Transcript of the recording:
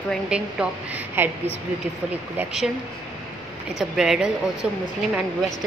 Trending top headpiece beautifully collection. It's a bridal, also Muslim and Western.